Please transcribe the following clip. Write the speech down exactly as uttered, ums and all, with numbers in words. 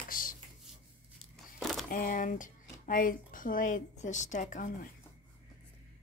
And I played this deck online.